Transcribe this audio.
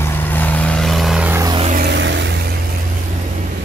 (no speech)